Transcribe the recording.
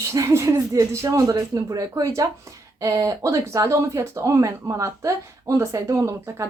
Düşünebiliriz diye düşünüyorum. Onu da resmini buraya koyacağım. O da güzeldi. Onun fiyatı da 10 manattı. Onu da sevdim. Onu da mutlaka